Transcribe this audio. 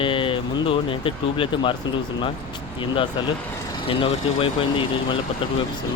ముందు నేనైతే ట్యూబ్లు అయితే మారుస్తుంటూ చూస్తున్నా. ఏందో అసలు నిన్న ఒక ట్యూబ్ అయిపోయింది, ఈరోజు మళ్ళీ కొత్త ట్యూబ్ వేపిస్తున్నా.